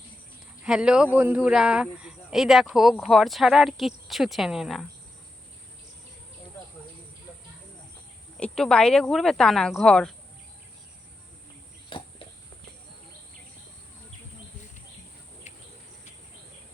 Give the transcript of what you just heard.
Hello বন্ধুরা, এই দেখো ঘর ছাড়া আর কিচ্ছু চেনে না। একটু বাইরে ঘুরবে তা না, ঘর।